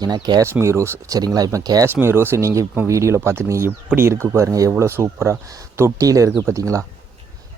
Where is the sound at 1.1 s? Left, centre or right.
Right.